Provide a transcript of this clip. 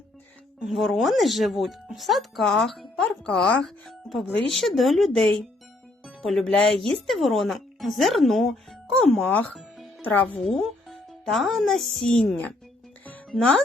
Ворони живуть в садках, парках, поближче до людей. Полюбляє їсти ворона зерно, комах, траву та насіння. На